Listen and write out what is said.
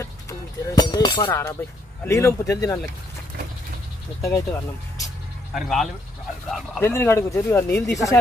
జర చెప్పారా అరబై నీళ్ళంపు జల్దీ నల్లకి మెత్తగా అవుతుంది అన్నం. అరే రాళ్ళు. జల్దీ కడుగు, జల్దీ నీళ్ళు తీసేసి.